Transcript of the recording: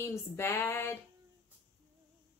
Bad.